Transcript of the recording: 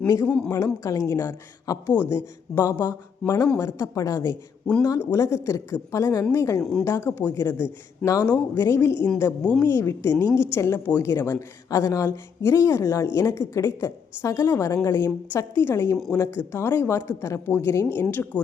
மிகவும் மனம் கலங்கினார். அப்போது பாபா, மனம் வருத்தப்படாதே, உன்னால் உலகத்திற்கு பல நன்மைகள் உண்டாகப் போகிறது. நானோ விரைவில் இந்த பூமியை விட்டு நீங்கிச் செல்லப் போகிறவன். அதனால் இறையருளால் எனக்கு கிடைத்த சகல வரங்களையும் சக்திகளையும் உனக்கு தாரை வார்த்து தரப்போகிறேன் என்று.